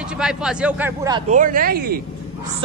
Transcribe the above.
A gente vai fazer o carburador, né, Ri?